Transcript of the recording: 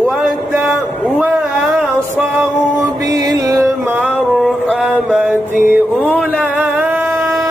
وتواصوا بالمرحمة.